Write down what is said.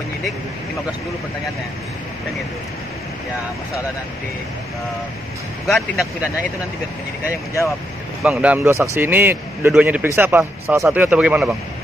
Penyidik 15 dulu pertanyaannya, kan gitu. Ya masalah nanti dugaan tindak pidana itu nanti biar penyidik aja yang menjawab. Bang, dalam dua saksi ini dua-duanya diperiksa apa? Salah satu atau bagaimana, Bang?